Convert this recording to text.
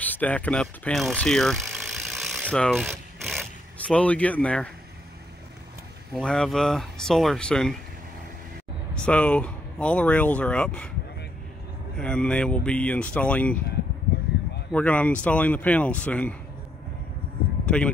Stacking up the panels here. So slowly getting there. We'll have solar soon. So all the rails are up and they will be working on installing the panels soon. Taking a